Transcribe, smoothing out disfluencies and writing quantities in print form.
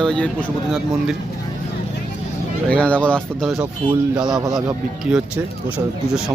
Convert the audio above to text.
ওই যে পশুপতিনাথ মন্দির। এখানে দেখো রাস্তার ধারে সব ফুল ডালা ফালা সব বিক্রি হচ্ছে পুজোর সময়।